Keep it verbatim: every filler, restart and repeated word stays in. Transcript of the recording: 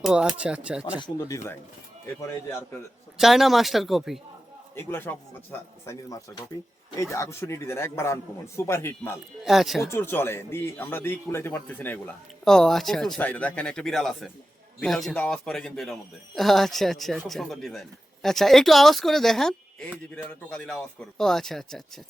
ও আচ্ছা আচ্ছা আচ্ছা। অনেক সুন্দর ডিজাইন। এরপরে এই যে আরেকটা China master copy. এগুলা সব Chinese master copy. এই যে আকর্ষণীয় ডিজাইন, একবার uncommon, super hit মাল। আচ্ছা। প্রচুর চলে, দি আমরা দি কুলাইতে পারতেছি না এগুলা। ও আচ্ছা আচ্ছা। প্রচুর চাহিদা। দেখেন একটা বিড়াল আছে, বিড়াল কিন্তু আওয়াজ করে কিন্তু এটার মধ্যে। আচ্ছা আচ্ছা আচ্ছা। খুব সুন্দর ডিজাইন। আচ্ছা, একটু আওয়াজ করে দেখান। এই যে বিড়ালের টোকা দিলে আওয়াজ করবে। ও আচ্ছা আচ্ছা আচ্ছা।